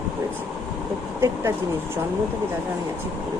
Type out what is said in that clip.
হয়েছে। প্রত্যেকটা জিনিস জন্ম থেকে যা যা আমি অ্যাচিভ করেছি।